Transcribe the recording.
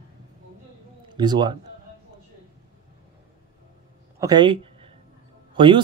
This one. Okay, when you